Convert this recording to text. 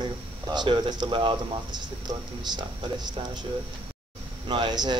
Syötöt tulee automaattisesti tuo, että missä pelissä sitä syöt. No ei se.